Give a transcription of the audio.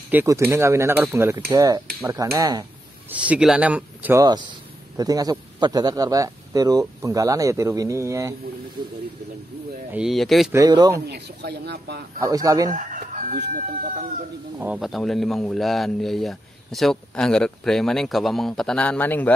Ki kudune kawinane karo benggala gede, mergane sikilane jos. Dadi ngasuk pedhot karepe tiru benggalane ya tiru wini. Iya, ki wis brai urung? Ngesuk kaya ngapa? Apa wis kawin? Wis motong 4 bulan 5. Oh, 4 bulan 5 bulan. Iya. Besok anggar brai maning gawa meng petanahan maning, Mbak.